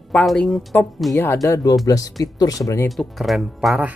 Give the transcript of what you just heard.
Paling top nih ya, ada 12 fitur sebenarnya, itu keren parah.